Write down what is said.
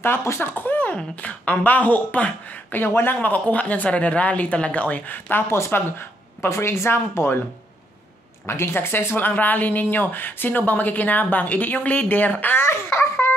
Tapos ako, ang baho pa. Kaya walang makukuha niyan sa rally talaga, oy. Tapos pag for example, maging successful ang rally ninyo, sino bang makikinabang? Idi yung leader. Ah!